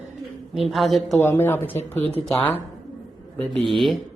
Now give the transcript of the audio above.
นี่ผ้าเช็ดตัวไม่เอาไปเช็ดพื้นสิจ๊ะเบบี